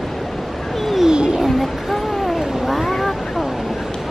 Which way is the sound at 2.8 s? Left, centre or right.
Centre.